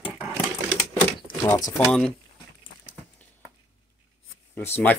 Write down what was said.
Lots of fun. This is my